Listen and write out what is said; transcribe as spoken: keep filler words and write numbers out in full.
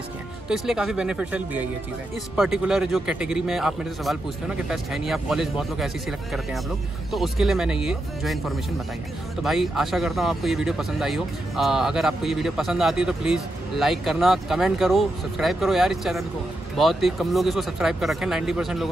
हैं, तो इसलिए काफ़ी बेनिफिशियल भी है ये चीज़ें। इस पर्टिकुलर जो कैटेगरी में आप मेरे से सवाल पूछते हो ना कि फेस्ट है नहीं, आप कॉलेज बहुत लोग ऐसे ही सिलेक्ट करते हैं आप लोग, तो उसके लिए मैंने ये जो है इन्फॉर्मेशन बताई है। तो भाई आशा करता हूँ आपको ये वीडियो पसंद आई हो। आ, अगर आपको ये वीडियो पसंद आती है तो प्लीज़ लाइक करना, कमेंट करो, सब्सक्राइब करो यार इस चैनल को। बहुत ही कम लोग इसको सब्सक्राइब कर रखे हैं, नाइन्टी परसेंट लोगों।